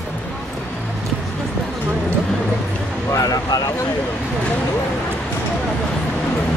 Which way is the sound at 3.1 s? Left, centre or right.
Left.